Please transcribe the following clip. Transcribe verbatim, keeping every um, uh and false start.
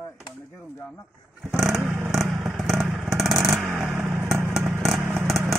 Jane iki rung anak.